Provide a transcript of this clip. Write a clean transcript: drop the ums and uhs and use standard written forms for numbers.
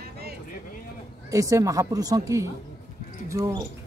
ऐसे महापुरुषों की जो।